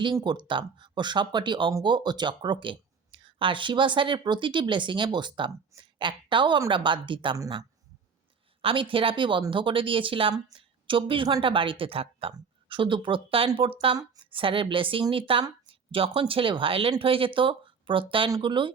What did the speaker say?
Healing করতাম ও সবকটি অঙ্গ ও চক্রকে। আর শিবা স্যারের প্রতিটি ব্লেসিংয়ে বসতাম, একটাও আমরা বাদ দিতাম না। আমি থেরাপি বন্ধ করে দিয়েছিলাম, 24 ঘন্টা বাড়িতে থাকতাম, শুধু প্রত্যয়ন পড়তাম, স্যারের ব্লেসিং নিতাম। যখন ছেলে ভায়োলেন্ট হয়ে যেত, প্রত্যয়নগুলোই।